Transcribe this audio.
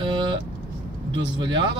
dozvoljavao.